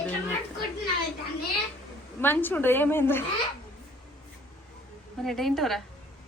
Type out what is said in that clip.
మంచిగా ఉంటుంది. ఏమైంది మరి? ఎటు తింటావురా?